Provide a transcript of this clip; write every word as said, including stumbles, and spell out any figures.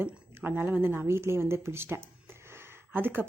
அதனால் வந்து நான் வீட்டிலேயே வந்து பிடிச்சிட்டேன். அதுக்கப்புறம்.